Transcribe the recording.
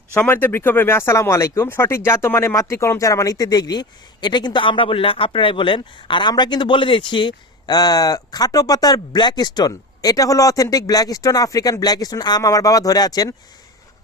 সম্মানিত বৃক্ষপ্রেমী, আসসালামু আলাইকুম। সঠিক জাত মানে মাতৃকলম চারা মানে ইত্যাদি এগ্রি, এটা কিন্তু আমরা বলি না, আপনারাই বলেন। আর আমরা কিন্তু বলে দিয়েছি খাটো পাতার ব্ল্যাক স্টোন, এটা হলো authentic black stone, African black stone আম আমার বাবা ধরে আছেন।